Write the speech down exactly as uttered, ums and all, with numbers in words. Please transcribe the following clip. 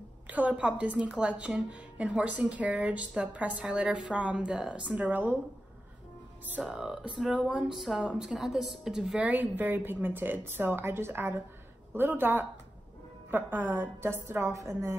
ColourPop Disney Collection in Horse and Carriage, the pressed highlighter from the Cinderella. So Cinderella one. So I'm just gonna add this. It's very, very pigmented. So I just add a little dot, uh, dust it off, and then